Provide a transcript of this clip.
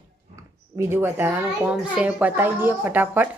બીજું વધારાનું કોમ છે, પતાવી દઈએ ફટાફટ.